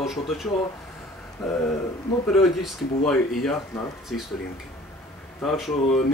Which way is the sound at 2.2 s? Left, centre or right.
Centre.